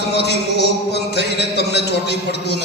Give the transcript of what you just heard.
માંથી મોહ ઉત્પન્ન થઈને તમને ચોંટી પડતો.